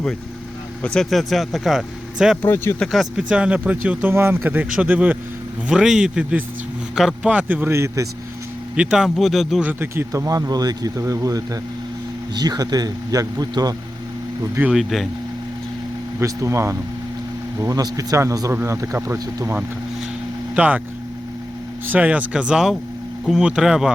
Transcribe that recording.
Оце ця така, це така спеціальна протитуманка, де якщо де ви вриєте десь в Карпати вриєтесь, і там буде дуже такий туман великий, то ви будете їхати як будь-то в білий день, без туману. Бо воно спеціально зроблена така протитуманка. Так, все я сказав. Кому треба.